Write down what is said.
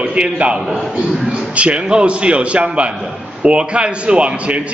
颠倒的，前后是有相反的。我看是往前。